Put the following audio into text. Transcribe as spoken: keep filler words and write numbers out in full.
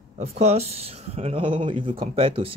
Of course, you know, if you compare to